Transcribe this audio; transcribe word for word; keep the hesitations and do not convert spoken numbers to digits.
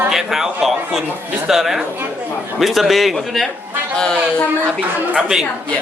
เกสต์เฮาส์ของคุณมิสเตอร์อะไรนะ มิสเตอร์บิง What's your name? เอ่ออาบิง อาปิง.